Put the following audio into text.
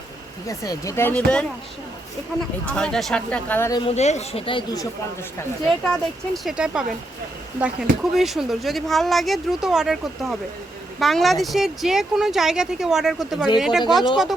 ঠিক আছে, যেটাই নেবেন এখানে এই 6টা 7টা কালারের মধ্যে সেটাই 250 টাকা। যেটা দেখছেন সেটাই পাবেন। দেখেন খুবই সুন্দর, যদি ভাল লাগে দ্রুত অর্ডার করতে হবে। বাংলাদেশের যে কোনো জায়গা থেকে অর্ডার করতে পারবেন। এটা গজ কত?